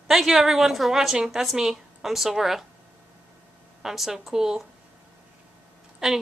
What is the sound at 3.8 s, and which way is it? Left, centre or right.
Speech, centre.